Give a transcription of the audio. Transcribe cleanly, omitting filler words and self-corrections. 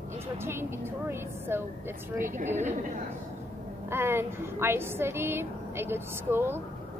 Entertain the tourists, so that's really good. And I study, I go to school.